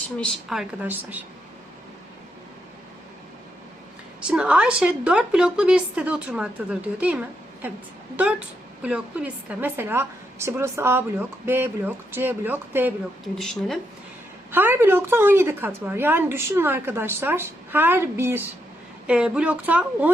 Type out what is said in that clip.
Arkadaşlar. Şimdi Ayşe 4 bloklu bir sitede oturmaktadır diyor, değil mi? Evet. 4 bloklu bir site. Mesela işte burası A blok, B blok, C blok, D blok gibi düşünelim. Her blokta 17 kat var. Yani düşünün arkadaşlar, her bir blokta